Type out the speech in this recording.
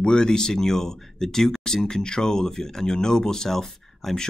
Worthy signor, the Duke's in control of you, and your noble self, I'm sure.